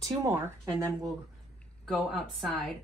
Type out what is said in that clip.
Two more, and then we'll go outside.